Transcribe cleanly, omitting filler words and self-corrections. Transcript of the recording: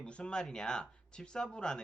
무슨 말이냐? 집사부라는